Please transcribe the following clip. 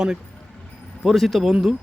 অনেক পরিচিত বন্ধু।